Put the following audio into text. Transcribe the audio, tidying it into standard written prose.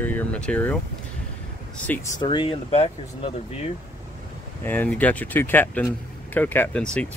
Material. Seats three in the back. Here's another view. And you got your two co-captain seats.